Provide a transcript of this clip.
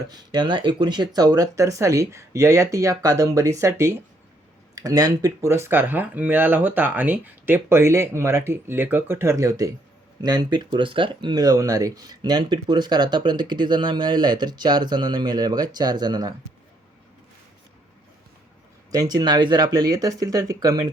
यांना 1974 साली ययाती या कादंबरीसाठी ज्ञानपीठ पुरस्कार हा मिळाला होता आणि ते पहिले मराठी लेखक ठरले होते ज्ञानपीठ पुरस्कार मिळवणारे. ज्ञानपीठ पुरस्कार आतापर्यंत किती जणांना मिळालेला आहे? तर 4 जणांना मिळालेला आहे बघा, 4 जणांना. त्यांची नावे जर आपल्याला येत असतील तर ती कमेंट.